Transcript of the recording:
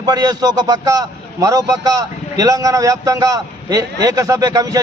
ఏర్పాటు చేస్తూ ఒక పక్క, మరో పక్క తెలంగాణ వ్యాప్తంగా ఏకసభ్య కమిషన్.